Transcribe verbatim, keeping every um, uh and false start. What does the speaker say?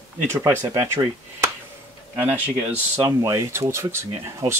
Need to replace that battery and actually get us some way towards fixing it. Obviously,